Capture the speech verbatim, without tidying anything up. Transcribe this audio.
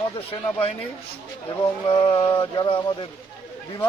আমাদের সেনাবাহিনী এবং যারা আমাদের বিমান।